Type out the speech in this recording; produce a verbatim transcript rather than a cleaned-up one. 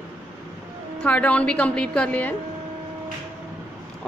Third round भी complete कर लिया है।